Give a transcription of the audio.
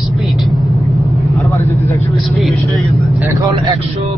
Speed এখন 100।